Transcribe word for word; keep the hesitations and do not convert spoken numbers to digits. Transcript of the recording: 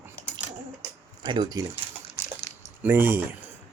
ให้ดูอีกทีหนึ่ง นี่